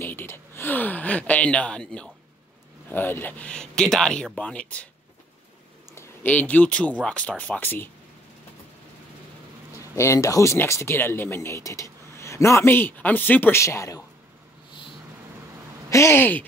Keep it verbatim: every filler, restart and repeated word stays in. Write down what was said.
And, uh, no. Uh, get out of here, Bonnet. And you too, Rockstar Foxy. And uh, who's next to get eliminated? Not me! I'm Super Shadow. Hey!